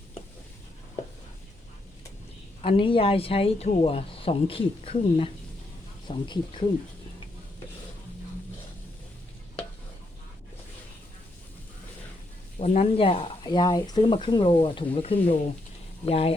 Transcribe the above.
อันนี้ยายใช้ถั่ว2.5 ขีดนะ2.5 ขีด วันนั้นยายซื้อมาครึ่งโลถุงละครึ่งโล ยาย